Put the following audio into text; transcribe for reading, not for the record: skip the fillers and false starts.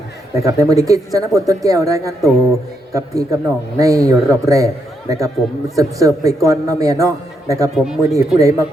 นะครับในมือนี้กิจชนะพลต้นแก้วรายงานตัวกับพี่กับน้องในรอบแรกนะครับผมเสิร์ฟไปก่อนเนาะแม่เนาะนะครับผมมือนี้ผู้ใดมา